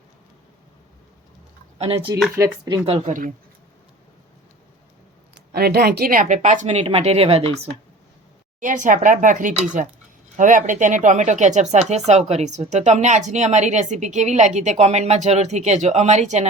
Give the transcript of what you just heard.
અને chilli flakes sprinkle કરીએ અને ઢાંકીને આપણે 5 મિનિટ માટે રહેવા દઈશું. તૈયાર છે આપણા ભાખરી પીઝા. હવે આપણે તેને ટોમેટો કેચઅપ સાથે સર્વ કરીશું. તો તમને આજની અમારી રેસીપી કેવી લાગી તે કોમેન્ટમાં જરૂરથી કહેજો. અમારી ચેનલ.